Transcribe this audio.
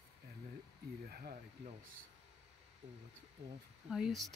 Eller i det här glas ovanför Ja, just.